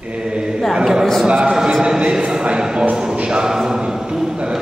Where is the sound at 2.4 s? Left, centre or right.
Right.